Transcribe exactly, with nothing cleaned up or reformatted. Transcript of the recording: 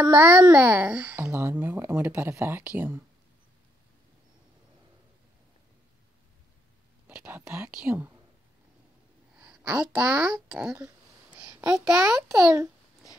Mama. A lawnmower. And what about a vacuum? What about vacuum? I got them. I got them.